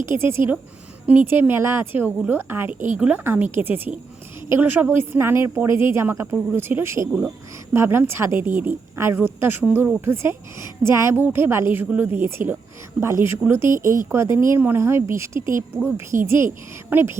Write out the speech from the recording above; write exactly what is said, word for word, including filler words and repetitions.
কেচেছিল, নিচে মেলা আছে ওগুলো, আর এইগুলো আমি কেচেছি। এগুলো সব ওই স্নানের পরে যেই জামা কাপড়গুলো ছিল সেগুলো ভাবলাম ছাদে দিয়ে দিই। আর রোদটা সুন্দর উঠেছে, জায়াবু উঠে বালিশগুলো দিয়েছিল। বালিশগুলোতে এই কদিনের মনে হয় বৃষ্টিতে পুরো ভিজে মানে।